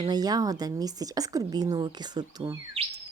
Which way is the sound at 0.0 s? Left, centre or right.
Centre.